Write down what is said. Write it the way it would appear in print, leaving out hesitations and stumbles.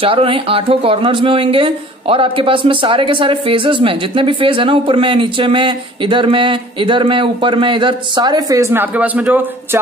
चारों नहीं आठों कॉर्नर्स में होंगे। और आपके पास में सारे के सारे फेजेस में जितने भी फेज है ना, ऊपर में, नीचे में, इधर में, इधर में, ऊपर में, इधर, सारे फेज में आपके पास में जो